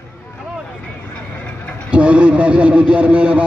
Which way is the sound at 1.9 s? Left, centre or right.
Centre.